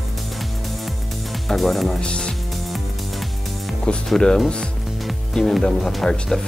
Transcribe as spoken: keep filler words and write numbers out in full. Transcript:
Agora nós costuramos, emendamos a parte da